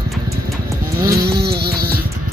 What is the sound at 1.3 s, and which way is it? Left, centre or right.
Vehicle, right.